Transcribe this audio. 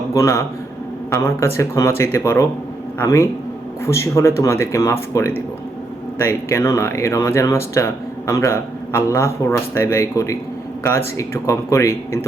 গুনাহ আমার কাছে ক্ষমা চাইতে পারো, আমি খুশি হলে তোমাদেরকে মাফ করে দিব। তাই কেননা এই রমাজান মাসটা আমরা আল্লাহর রাস্তায় ব্যয় করি, কাজ একটু কম করি, কিন্তু।